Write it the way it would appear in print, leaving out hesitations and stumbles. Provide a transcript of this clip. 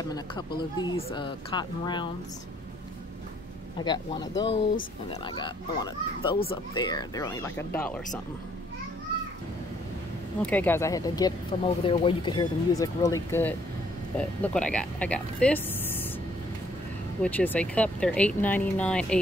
And a couple of these cotton rounds. I got one of those, and then I got one of those up there. They're only like $1 or something. Okay, guys, I had to get from over there where you could hear the music really good. But look what I got. I got this, which is a cup. They're $8.99,